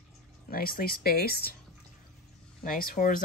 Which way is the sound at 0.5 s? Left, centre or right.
Left.